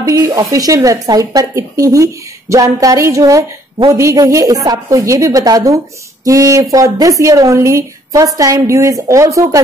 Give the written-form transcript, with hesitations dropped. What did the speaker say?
अभी official website पर इतनी ही जानकारी जो है वो दी गई है। इस आपको ये भी बता दूं कि for this year only first time due is also।